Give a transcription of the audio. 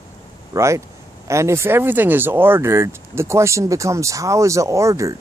Right? And if everything is ordered, the question becomes, how is it ordered?